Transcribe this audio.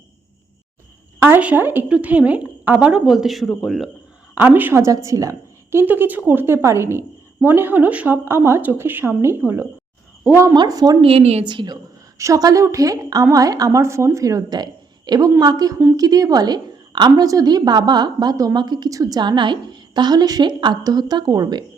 আয়েশা একটু থেমে আবারও বলতে শুরু করলো, আমি সজাগ ছিলাম, কিন্তু কিছু করতে পারিনি। মনে হলো সব আমার চোখের সামনেই হলো। ও আমার ফোন নিয়ে নিয়েছিল। সকালে উঠে আমায় আমার ফোন ফেরত দেয় এবং মাকে হুমকি দিয়ে বলে, আমরা যদি বাবা বা তোমাকে কিছু জানাই তাহলে সে আত্মহত্যা করবে।